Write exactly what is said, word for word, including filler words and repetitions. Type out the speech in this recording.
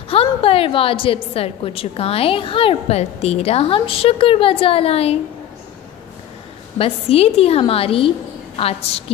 हम पर वाजिब सर को झुकाएं, हर पल तेरा हम शुक्र बजा लाएं। बस ये थी हमारी आज की।